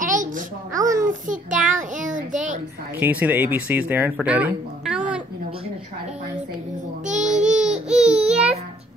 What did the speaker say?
H. I want to sit down and day. Can you see the ABCs, Darren, for Daddy? I want You know, we're going to try to find savings along the way. D, E, F.